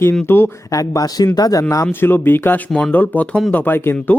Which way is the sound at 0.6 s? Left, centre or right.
Left.